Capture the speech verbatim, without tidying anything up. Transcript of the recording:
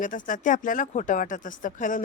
असतात ते आपल्याला खोटं वाटत असतं, खरं.